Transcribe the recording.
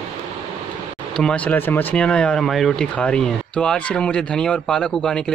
तो माशाल्लाह से मछलियाँ ना यार हमारी रोटी खा रही हैं। तो आज सिर्फ मुझे धनिया और पालक उगाने के लिए।